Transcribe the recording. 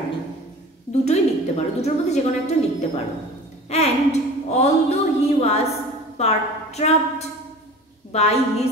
দুটোই লিখতে পারো, দুটোর মধ্যে যে কোনো একটা লিখতে পারো। And although he was perturbed by his